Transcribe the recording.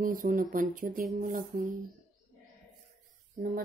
सोना पंचो देव में लखई। नंबर।